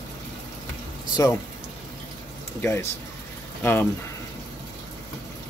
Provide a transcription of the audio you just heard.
So, guys,